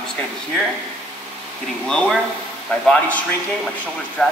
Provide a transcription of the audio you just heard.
I'm just going to be here, getting lower, my body's shrinking, my shoulders dragging.